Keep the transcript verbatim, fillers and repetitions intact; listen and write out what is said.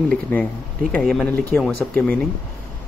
लिखने हैं, ठीक है। ये मैंने लिखे हुए हैं सबके मीनिंग।